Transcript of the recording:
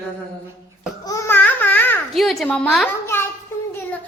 ও মা, মা। কি হয়েছে মামা? আমাকে আইসক্রিম দিল।